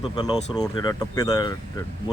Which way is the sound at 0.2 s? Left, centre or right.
Centre.